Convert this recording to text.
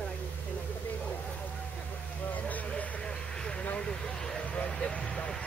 And I.